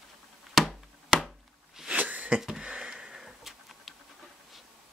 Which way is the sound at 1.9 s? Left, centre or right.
Right.